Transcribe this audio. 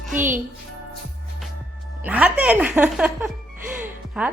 কি হাতে না।